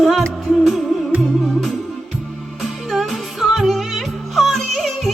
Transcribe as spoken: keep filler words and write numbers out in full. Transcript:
같은 능선을.